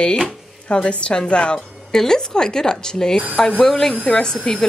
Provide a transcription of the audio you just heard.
How this turns out. It looks quite good actually. I will link the recipe below.